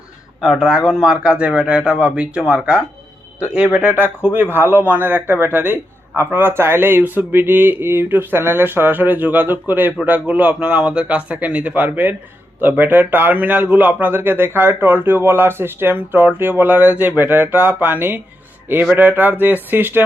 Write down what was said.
Dragon মার্কা যে ব্যাটারিটা বা বিচ্চ মার্কা। তো এই ব্যাটারিটা খুবই ভালো মানের একটা ব্যাটারি। আপনারা চাইলে ইউসুফ বিডি ইউটিউব চ্যানেলে সরাসরি যোগাযোগ করে এই প্রোডাক্টগুলো আপনারা আমাদের কাছ থেকে নিতে পারবেন। তো ব্যাটারির টার্মিনালগুলো আপনাদেরকে দেখায়, টল টিউবওয়ালার সিস্টেম, টল টিউবওয়ালারের যে ব্যাটারিটা পানি, এই ব্যাটারিটার যে সিস্টেম।